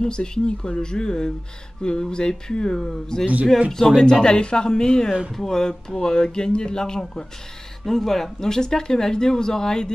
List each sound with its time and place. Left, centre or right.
0.0 s speech: centre